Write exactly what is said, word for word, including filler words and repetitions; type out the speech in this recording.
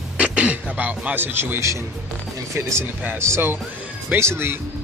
About my situation in fitness in the past. So basically,